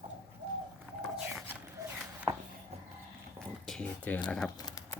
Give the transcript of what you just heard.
โอเคเจอแล้วครับ